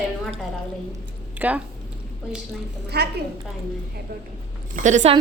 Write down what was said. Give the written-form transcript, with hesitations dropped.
वाटायला लागले. का? पैसे नाही तर माझ्याकडं काय नाही. तरी सांग.